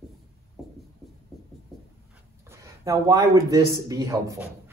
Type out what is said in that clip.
Now, why would this be helpful?